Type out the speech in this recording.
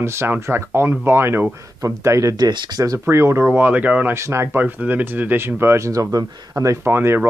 Soundtrack on vinyl from Data Discs. There was a pre-order a while ago and I snagged both the limited edition versions of them, and they finally arrived.